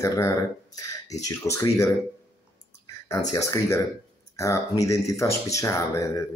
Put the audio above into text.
Interrare e circoscrivere, anzi ascrivere, ha un'identità speciale.